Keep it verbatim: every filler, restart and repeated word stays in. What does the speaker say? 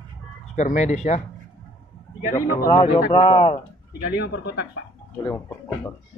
Masker medis ya. tiga puluh lima per kotak. tiga puluh lima per kotak, Pak. tiga puluh lima per kotak.